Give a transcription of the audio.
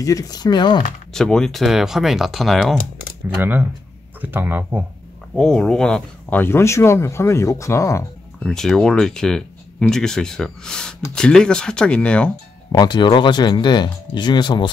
기기를 키면 제 모니터에 화면이 나타나요. 여기면은 불이 딱 나고, 오, 로고가 나, 아, 이런 식으로 하면 화면이 이렇구나. 그럼 이제 이걸로 이렇게 움직일 수 있어요. delay가 살짝 있네요. 뭐 아무튼 여러 가지가 있는데 이 중에서 뭐.